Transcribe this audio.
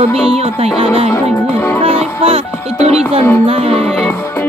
びようたいあらいファイファイ一人じゃない。